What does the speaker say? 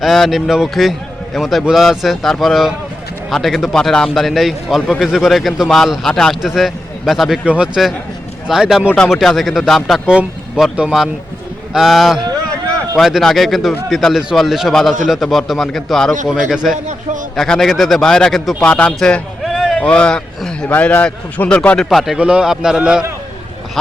নিম্নমুখী এমনটাই বোঝা যাচ্ছে। তারপরেও হাটে কিন্তু পাটের আমদানি নেই, অল্প কিছু করে কিন্তু মাল হাটে আসতেছে, বেচা বিক্রি হচ্ছে। চাহিদা মোটামুটি আছে, কিন্তু দামটা কম বর্তমান। কয়েকদিন আগে কিন্তু 43-4400 বাজার ছিল, তো বর্তমান কিন্তু আরও কমে গেছে। এখানে কিন্তু যে ভাইরা কিন্তু পাট আনছে, ও ভাইরা খুব সুন্দর কোয়ালিটির পাট, এগুলো আপনার হলো।